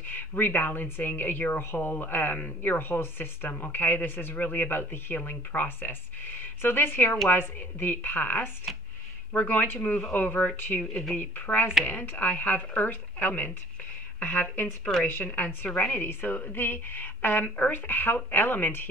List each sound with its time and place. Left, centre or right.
0.1 s speech: left
1.6 s speech: left
15.9 s speech: left